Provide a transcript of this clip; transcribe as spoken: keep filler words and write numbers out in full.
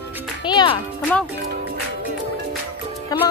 Here, come on. Come on.